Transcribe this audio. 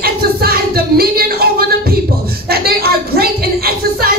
Exercise dominion over the people, that they are great in exercising.